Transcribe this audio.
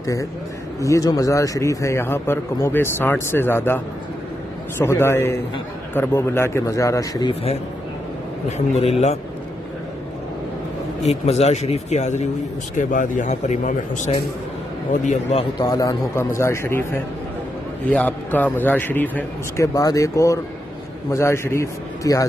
हैं। ये जो मज़ार शरीफ है यहाँ पर कमोबेश 60 से ज़्यादा शुहदाए करबला के मज़ार शरीफ है। अल्हम्दुलिल्लाह एक मज़ार शरीफ की हाज़िरी हुई, उसके बाद यहाँ पर इमाम हुसैन रज़ी अल्लाह तआला अन्हु का मज़ार शरीफ है, ये आपका मज़ार शरीफ है। उसके बाद एक और मज़ार शरीफ की।